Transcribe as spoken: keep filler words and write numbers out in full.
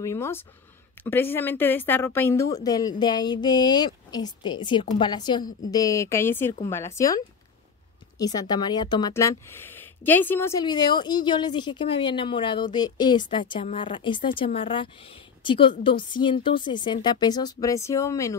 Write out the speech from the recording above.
Subimos precisamente de esta ropa hindú, de, de ahí de este, Circunvalación, de calle Circunvalación y Santa María Tomatlán. Ya hicimos el video y yo les dije que me había enamorado de esta chamarra. Esta chamarra, chicos, doscientos sesenta pesos, precio menú.